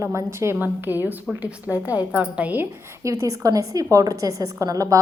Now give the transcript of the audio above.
మంచి మనకి యూస్ఫుల్ టిప్స్లు అయితే అవుతూ ఉంటాయి. ఇవి తీసుకొనేసి పౌడర్ చేసేసుకొని.